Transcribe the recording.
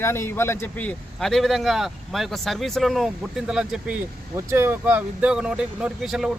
కానీ ఇవ్వాలని చెప్పి, అదేవిధంగా మా యొక్క సర్వీసులను గుర్తించాలని చెప్పి వచ్చే ఒక ఉద్యోగ నోటిఫికేషన్లో.